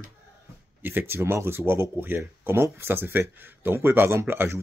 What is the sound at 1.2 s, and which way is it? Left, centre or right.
Speech, right.